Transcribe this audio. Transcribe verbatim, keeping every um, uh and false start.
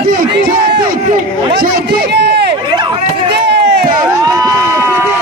Sidik, Sidik.